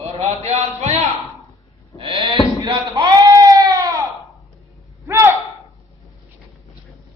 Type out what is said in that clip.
Perhatian semuanya. Istirahat tempat. Gerak.